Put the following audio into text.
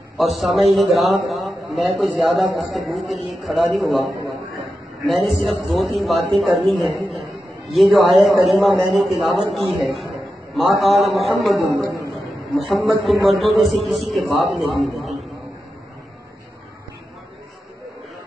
और सामईन गिराम, मैं कोई ज़्यादा गुफ्तगू के लिए खड़ा नहीं हुआ, मैंने सिर्फ दो तीन बातें करनी है। ये जो आयत करीमा मैंने तिलावत की है, मा कान मुहम्मद, मोहम्मद तुम मर्दों में से किसी के बाप नहीं है।